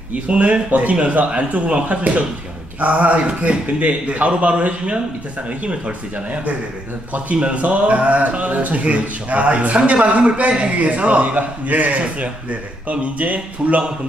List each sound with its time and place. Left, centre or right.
0.1 s speech: right